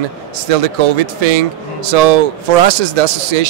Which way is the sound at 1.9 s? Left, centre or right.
Right.